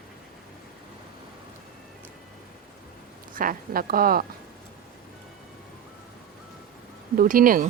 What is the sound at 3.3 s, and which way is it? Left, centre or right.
Speech, right.